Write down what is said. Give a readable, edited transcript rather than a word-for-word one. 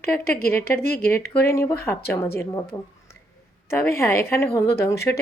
একটা গ্রেটার দিয়ে গ্রেট করে নিব হাফ চামচের মতো। তবে হ্যাঁ, এখানে হলুদ অংশটা